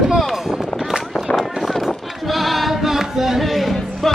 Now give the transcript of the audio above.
Come on. Drive out the hate.